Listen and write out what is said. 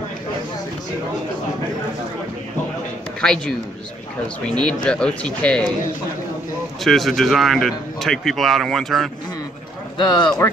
Kaijus, because we need the OTK. So this is designed to take people out in one turn? Mm-hmm. The